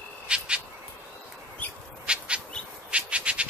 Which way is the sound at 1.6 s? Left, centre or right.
Centre.